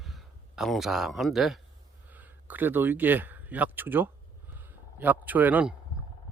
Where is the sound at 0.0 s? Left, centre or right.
Centre.